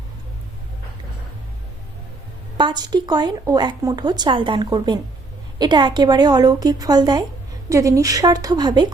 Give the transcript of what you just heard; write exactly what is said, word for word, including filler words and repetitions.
পাঁচটি কয়েন ও এক মুঠো চাল দান করবেন। এটা একেবারে অলৌকিক ফল দেয় যদি নিঃস্বার্থভাবে।